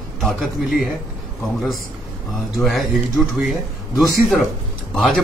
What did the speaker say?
ताकत मिली है, कांग्रेस जो है एकजुट हुई है। दूसरी तरफ भाजपा।